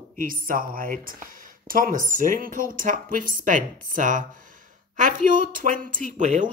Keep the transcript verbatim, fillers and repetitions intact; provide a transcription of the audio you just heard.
He sighed. Thomas soon caught up with Spencer. Have your twenty wheels